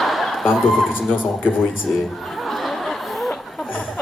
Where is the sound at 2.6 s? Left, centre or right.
Centre.